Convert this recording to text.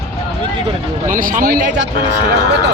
বিক্রি করে দিব। মানে সামনে জাত মানে সেরা হবে তো।